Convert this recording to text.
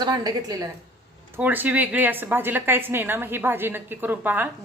भांडं घेतलेलं आहे. थोडीशी वेगळी असं भाजीला काहीच नाही ना, मग ही भाजी नक्की करून पहा.